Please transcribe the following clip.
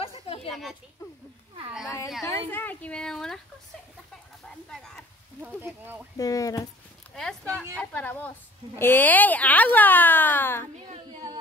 Entonces aquí vienen unas cositas que yo le voy a entregar. De veras. Esto es para vos. ¡Ey, agua!